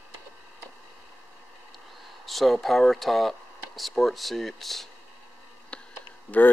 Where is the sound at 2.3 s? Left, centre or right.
Centre.